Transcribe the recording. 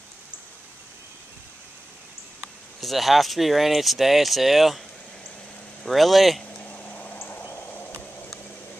Does it have to be rainy today, too? Really?